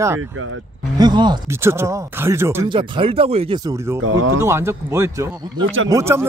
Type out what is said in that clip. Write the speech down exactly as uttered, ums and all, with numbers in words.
그러니까. 회가 미쳤죠? 달죠? 진짜 달다고 얘기했어 우리도. 그동안 안 잡고 뭐 했죠? 못 잡는 못 잡는.